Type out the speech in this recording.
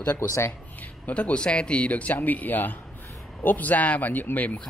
Nội thất của xe. Nội thất của xe thì được trang bị ốp da và nhựa mềm khá.